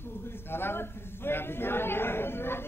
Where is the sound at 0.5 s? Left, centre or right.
Left.